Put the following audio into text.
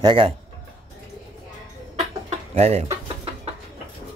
Đây coi. Đây đi.